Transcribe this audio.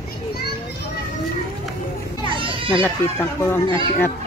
Nalapitan ko ang aking.